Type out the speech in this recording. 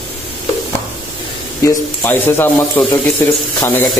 ये स्पाइसेस आप मत सोचो कि सिर्फ खाने का।